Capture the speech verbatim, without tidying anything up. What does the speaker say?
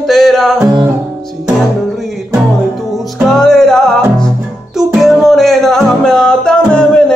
Entera, siguiendo el ritmo de tus caderas. Tu piel morena me ata, me envenena.